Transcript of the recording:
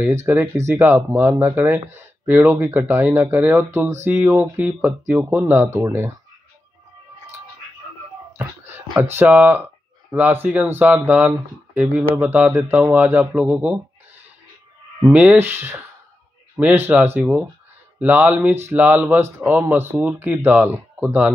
परहेज करें, किसी का अपमान ना करें, पेड़ों की कटाई ना करें और तुलसियों की पत्तियों को ना तोड़ें। अच्छा, राशि के अनुसार दान ये भी मैं बता देता हूँ आज आप लोगों को। मेष राशि को लाल मिर्च, लाल वस्त्र और मसूर की दाल को दान।